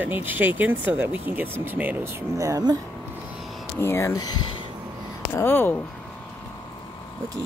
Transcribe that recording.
That needs shaken so that we can get some tomatoes from them. And, oh, looky.